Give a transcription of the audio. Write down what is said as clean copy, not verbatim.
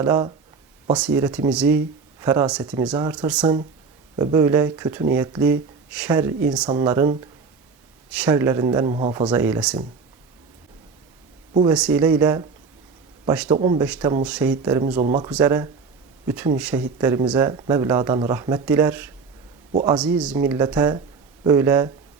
Basiretimizi, ferasetimizi artırsın ve böyle kötü niyetli şer insanların şerlerinden muhafaza eylesin. Bu vesileyle başta 15 Temmuz şehitlerimiz olmak üzere bütün şehitlerimize Mevla'dan rahmet diler. Bu aziz millete böyle